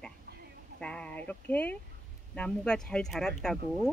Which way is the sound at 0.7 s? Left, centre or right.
Centre.